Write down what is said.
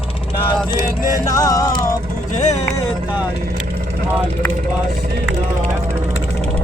না জেনে না বুঝে তারে ভালোবাসলাম।